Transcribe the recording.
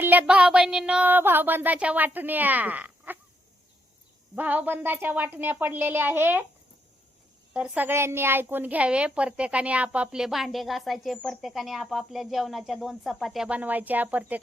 पडल्यात भाऊ बहिणींनो, भावबंदाच्या वाटण्या, भावबंदाच्या वाटण्या पडलेल्या आहेत. तर सगळ्यांनी ऐकून घ्यावे. प्रत्येकाने आपापले भांडे घासायचे, प्रत्येकाने आपापल्या जेवणाच्या दोन चपात्या बनवायच्या, प्रत्येक.